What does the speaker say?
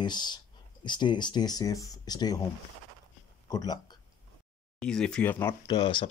Stay safe, stay home. Good luck. Please, if you have not